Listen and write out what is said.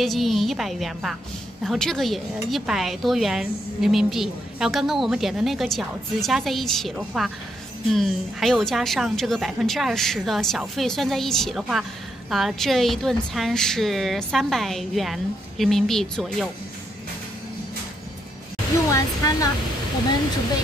接近100元吧。然后这个也100多元人民币。然后刚刚我们点的那个饺子加在一起的话，还有加上这个20%的小费算在一起的话，这一顿餐是300元人民币左右。用完餐呢，我们准备。